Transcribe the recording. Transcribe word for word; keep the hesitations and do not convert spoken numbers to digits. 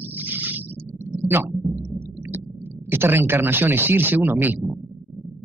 No. Esta reencarnación es irse uno mismo.